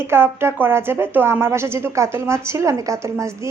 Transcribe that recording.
কাবাবটা করা যাবে। তো আমার বাসায় যেহেতু কাতল মাছ ছিল, আমি কাতল মাছ দিয়ে।